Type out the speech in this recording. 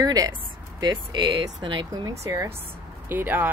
Here it is. This is the Night Blooming Cereus. It